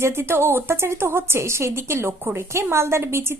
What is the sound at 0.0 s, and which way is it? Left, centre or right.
A woman's voice, right.